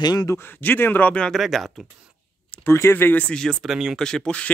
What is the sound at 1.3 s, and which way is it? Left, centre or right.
Speech, centre.